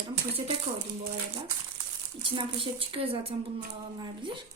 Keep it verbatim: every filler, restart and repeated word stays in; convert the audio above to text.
Poşete koydum bu arada. İçinden poşet çıkıyor zaten, bunu alanlar bilir.